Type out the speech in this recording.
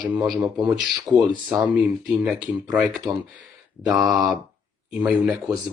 Možemo pomoći školi samim tim nekim projektom da imaju neko.